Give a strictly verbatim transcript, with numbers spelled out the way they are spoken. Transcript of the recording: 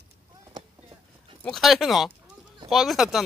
もう帰るの？怖くなったの？